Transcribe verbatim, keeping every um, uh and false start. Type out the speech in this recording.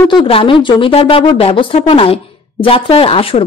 গ্রামের জমিদার বাবুর ব্যবস্থাপনায় যাত্রার আসর।